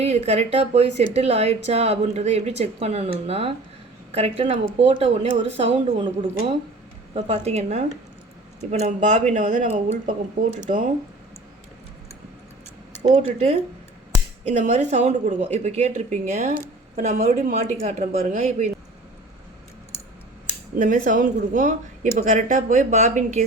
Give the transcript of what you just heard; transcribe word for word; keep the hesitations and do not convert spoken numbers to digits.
இது கரெக்டாக போய் செட்டில் ஆயிடுச்சா அப்படின்றத எப்படி செக் பண்ணணும்னா, கரெக்டாக நம்ம போட்ட உடனே ஒரு சவுண்டு ஒன்று கொடுக்கும். இப்போ பார்த்தீங்கன்னா இப்போ நம்ம பாபினை வந்து நம்ம உள் பக்கம் போட்டுட்டோம். போட்டுட்டு இந்த மாதிரி சவுண்டு கொடுக்கும். இப்போ கேட்டிருப்பீங்க. இப்போ நான் மறுபடியும் மாட்டி காட்டுறேன் பாருங்கள். இப்போ இந்த மாதிரி சவுண்ட் கொடுக்கும். இப்போ கரெக்டாக போய் பாபின் கேஸ்.